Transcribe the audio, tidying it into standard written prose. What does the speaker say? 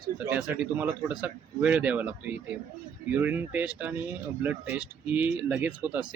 तर त्यासाठी तुम्हाला थोडासा वेळ द्यावा लागतो. इथे युरिन टेस्ट आणि ब्लड टेस्ट ही लगेच होत असते.